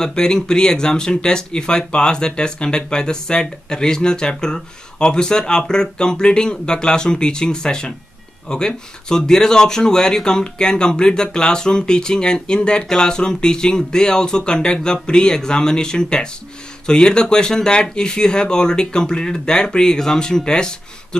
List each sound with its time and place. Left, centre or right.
0.0 s speech: centre